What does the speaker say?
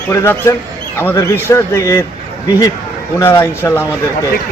করে যাচ্ছেন। আমাদের বিশ্বাস যে এর বিহিত ওনারা ইনশাল্লাহ আমাদেরকে।